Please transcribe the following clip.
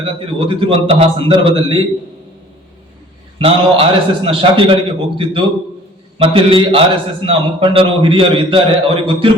ತರಗತಿಯಲ್ಲಿ ಓದುತ್ತಿರುವಂತಹ ಸಂದರ್ಭದಲ್ಲಿ ನಾನು RSS ನ ಶಾಖೆಗಳಿಗೆ ಹೋಗ್ತಿದ್ದು. ಮತ್ತಿಲ್ಲಿ RSS ನ ಮುಖಂಡರು, ಹಿರಿಯರು ಇದ್ದಾರೆ, ಅವರಿಗೆ ಗೊತ್ತಿರಬಹುದು.